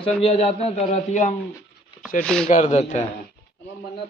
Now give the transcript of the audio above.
भैया जाते हैं तो रतिया हम सेटिंग कर देते हैं।